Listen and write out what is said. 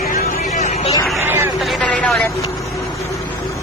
Sige, tuloy-tuloy na ulit.